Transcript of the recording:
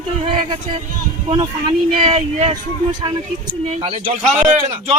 হয়ে গেছে, কোনো পানি নেই, শুকনো সাকনো কিচ্ছু নেই। খালের জল পার হচ্ছে না? জল।